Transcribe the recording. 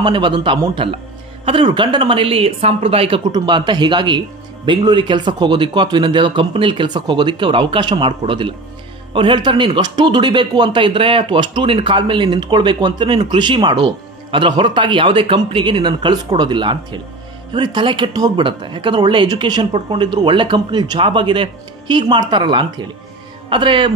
ಸಾಮಾನ್ಯವಾದಂಥ amount ಅಲ್ಲ. ಆದರೆ ಇವರು ಗಂಡನ ಮನೆಯಲ್ಲಿ ಸಾಂಪ್ರದಾಯಿಕ ಕುಟುಂಬ ಅಂತ, ಹೀಗಾಗಿ ಬೆಂಗಳೂರಿಗೆ ಕೆಲಸಕ್ಕೆ ಹೋಗೋದಕ್ಕೋ ಅಥವಾ ಇನ್ನೊಂದು ಯಾವುದೋ ಕಂಪನಿಲಿ ಕೆಲಸಕ್ಕೆ ಹೋಗೋದಕ್ಕೆ ಅವ್ರು ಅವಕಾಶ ಮಾಡಿಕೊಡೋದಿಲ್ಲ. ಅವ್ರು ಹೇಳ್ತಾರೆ, ನಿನ್ಗೆ ಅಷ್ಟು ದುಡಿಬೇಕು ಅಂತ ಇದ್ರೆ ಅಥವಾ ಅಷ್ಟು ನಿನ್ನ ಕಾಲ ಮೇಲೆ ನೀನು ನಿಂತ್ಕೊಳ್ಬೇಕು ಅಂತ ನೀನು ಕೃಷಿ ಮಾಡು, ಅದರ ಹೊರತಾಗಿ ಯಾವುದೇ ಕಂಪ್ನಿಗೆ ನಿನ್ನನ್ನು ಕಳಿಸ್ಕೊಡೋದಿಲ್ಲ ಅಂತ ಹೇಳಿ. ಇವ್ರಿಗೆ ತಲೆ ಕೆಟ್ಟು ಹೋಗ್ಬಿಡುತ್ತೆ. ಯಾಕಂದ್ರೆ ಒಳ್ಳೆ ಎಜುಕೇಷನ್ ಪಡ್ಕೊಂಡಿದ್ರು, ಒಳ್ಳೆ ಕಂಪ್ನಿಲಿ ಜಾಬ್ ಆಗಿದೆ, ಹೀಗೆ ಮಾಡ್ತಾರಲ್ಲ ಅಂತ ಹೇಳಿ. ಆದರೆ